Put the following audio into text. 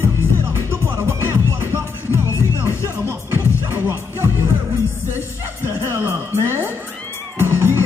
Sit up, the butter up, now buttercup. Male or female, shut 'em up, shut her up. Yo, you heard what he said. Shut the hell up, man. Yeah.